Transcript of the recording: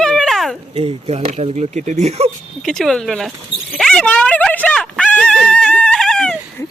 পারবে না। এই গাল টালগুলো কেটে দিও। কিছু বললো না। এই মারামারি করিস না।